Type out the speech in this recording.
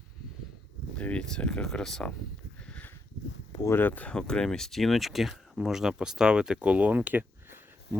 Дивіться, яка краса. Поряд окремі стіночки, можна поставити колонки.